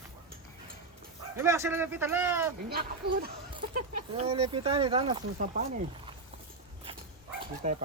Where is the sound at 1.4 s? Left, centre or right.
Centre.